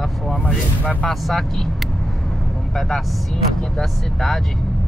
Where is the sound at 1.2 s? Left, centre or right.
Centre.